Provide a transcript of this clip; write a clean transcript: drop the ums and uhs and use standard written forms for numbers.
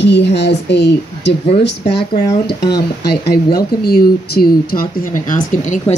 He has a diverse background. I welcome you to talk to him and ask him any questions.